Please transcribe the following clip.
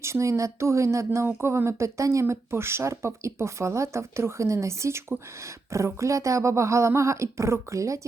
Натуги над науковими питаннями пошарпав і пофалатав трохи не насічку, проклята баба Галамага і прокляті.